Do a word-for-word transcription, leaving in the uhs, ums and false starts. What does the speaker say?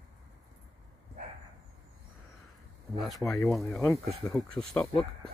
And that's why you want it on, because the hooks will stop, look.